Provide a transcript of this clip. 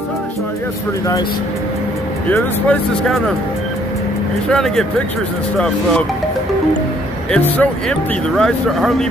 Sun is shining, that's pretty nice. Yeah, this place is kind of, you're trying to get pictures and stuff. It's so empty, the rides are hardly